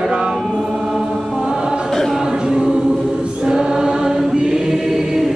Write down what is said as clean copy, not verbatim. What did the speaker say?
Maju sendiri.